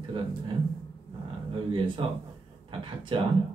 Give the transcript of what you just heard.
그런 걸 위해서 다 각자.